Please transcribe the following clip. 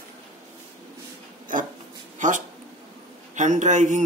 First hand driving.